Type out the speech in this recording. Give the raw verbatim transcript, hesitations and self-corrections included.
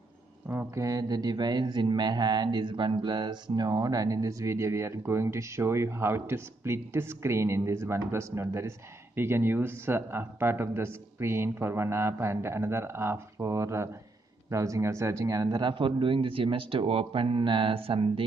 Okay, the device in my hand is OnePlus Nord, and in this video we are going to show you how to split the screen in this OnePlus Nord. That is, we can use uh, a part of the screen for one app and another app for uh, browsing or searching, another app for doing this. You must open uh, something.